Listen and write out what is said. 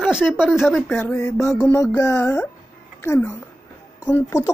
Kasi pa rin sa repair, eh, bago mag, kung putok.